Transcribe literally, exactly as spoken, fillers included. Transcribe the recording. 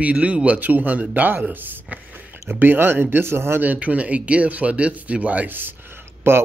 Lou was two hundred dollars. And be honest, this is one hundred twenty-eight gig for this device. But